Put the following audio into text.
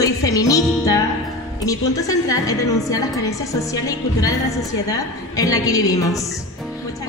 Soy feminista y mi punto central es denunciar las carencias sociales y culturales de la sociedad en la que vivimos.